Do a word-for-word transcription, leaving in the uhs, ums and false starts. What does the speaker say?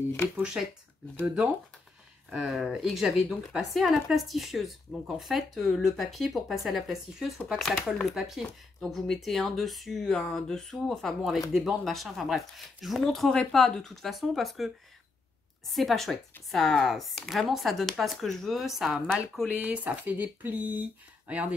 des pochettes dedans. Euh, et que j'avais donc passé à la plastifieuse. Donc en fait, euh, le papier, pour passer à la plastifieuse, faut pas que ça colle le papier. Donc vous mettez un dessus, un dessous, enfin bon, avec des bandes, machin, enfin bref. Je vous montrerai pas de toute façon parce que c'est pas chouette. Ça, vraiment, ça donne pas ce que je veux, ça a mal collé, ça fait des plis. Regardez.